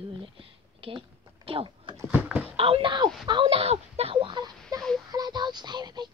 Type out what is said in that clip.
Okay, go. Oh no! Oh no! No water! No water! Don't stay with me!